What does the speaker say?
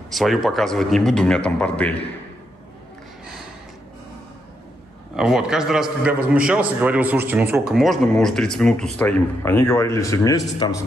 Свою показывать не буду, у меня там бордель. Вот, каждый раз, когда я возмущался, говорил: слушайте, ну сколько можно, мы уже 30 минут тут стоим. Они говорили все вместе, там.